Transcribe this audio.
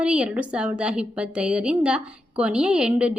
2025ರಿಂದ ಕೊನೆಯ ಎಂಡ್.